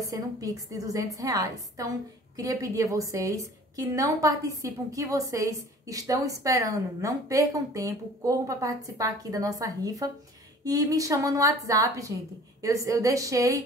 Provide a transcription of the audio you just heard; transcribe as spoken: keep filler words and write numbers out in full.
Ser um Pix de duzentos reais. Então, queria pedir a vocês que não participam, que vocês estão esperando. Não percam tempo, corram para participar aqui da nossa rifa. E me chamam no WhatsApp, gente. Eu, eu deixei.